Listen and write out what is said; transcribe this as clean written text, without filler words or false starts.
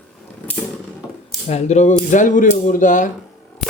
L-Drago güzel vuruyor burada.